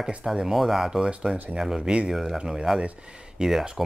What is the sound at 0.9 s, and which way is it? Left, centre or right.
Speech, centre.